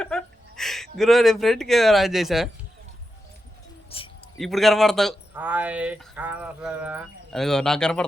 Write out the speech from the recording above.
గురువు, నేను front camera on చేశా, ఇప్పుడు కనపడతావు. హాయ్. అదిగో నాకు కనపడతావు.